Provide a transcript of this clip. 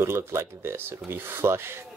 Would look like this. It would be flush.